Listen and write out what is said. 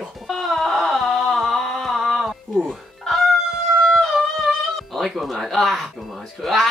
Ah! Ooh. I like it when my eyes closed.